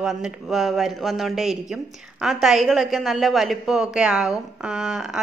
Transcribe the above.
വന്നുകൊണ്ടേയിരിക്കും. ആ തൈകളൊക്കെ നല്ല വലിപ്പമൊക്കെ ആകും.